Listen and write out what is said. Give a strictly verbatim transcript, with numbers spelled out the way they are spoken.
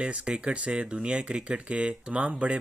इस क्रिकेट से दुनिया क्रिकेट के तमाम बड़े।